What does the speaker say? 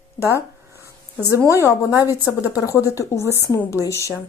Да? Зимою або навіть це буде переходити у весну ближче.